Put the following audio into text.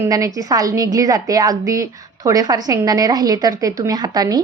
शेंगदाण्याची साल निघली जाते. अगदी थोडेफार शेंगदाणे राहिले तर ते तुम्ही हाताने.